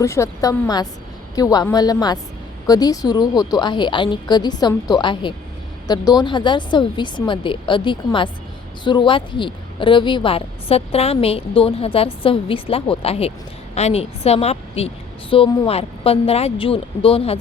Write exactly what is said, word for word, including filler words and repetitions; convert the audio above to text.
पुरुषोत्तम मास किंवा मलमास कधी सुरू होतो आहे आणि कधी संपतो आहे? तर दोन हजार सव्वीसमध्ये अधिक मास सुरुवात ही रविवार सतरा मे दोन हजार सव्वीसला होत आहे आणि समाप्ती सोमवार पंधरा जून दोन हजार.